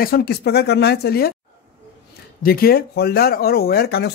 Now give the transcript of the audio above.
Connection किस प्रकार करना है चलिए देखिए। होल्डर और वायर कनेक्शन।